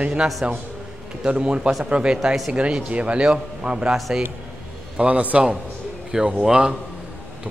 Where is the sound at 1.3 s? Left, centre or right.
Centre.